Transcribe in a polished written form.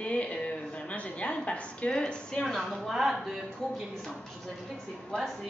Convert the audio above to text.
Vraiment génial parce que c'est un endroit de co-guérison. Je vous explique c'est quoi. C'est